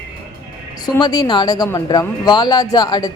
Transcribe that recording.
சுமதி நாடக மன்றம், வாலாஜா அடுத்த.